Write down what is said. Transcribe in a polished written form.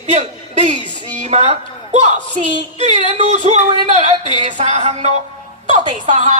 顶，你是吗？我是。既然如此的话，咱来第三项咯。到第三项。